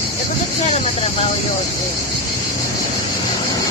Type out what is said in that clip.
E cosa tiene ma trabajo yo?